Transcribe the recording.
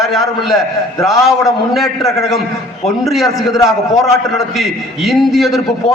யாரும் இல்ல. திராவிட முன்னேற்ற கழகம் ஒன்றிய அரசுக்கு எதிராக போராட்டம் நடத்தி இந்திய எதிர்ப்பு.